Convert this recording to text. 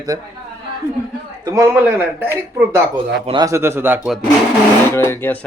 तुम्हाला म्हणलं ना, डायरेक्ट प्रूफ दाखवतो आपण, असं तसं दाखवत नाही. इकडे गॅस.